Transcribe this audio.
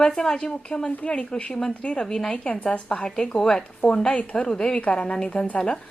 गोव्याचे माजी मुख्यमंत्री आणि कृषी मंत्री रवी नाईक यांचं आज पहाटे गोव्यात फोंडा इथं हृदयविकारानं निधन झालं.